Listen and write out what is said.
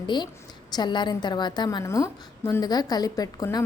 చల్లారిన తర్వాత మనము ముందుగా కలిపి పెట్టుకున్న.